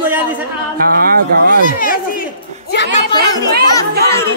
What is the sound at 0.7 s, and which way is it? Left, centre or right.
Speech, right.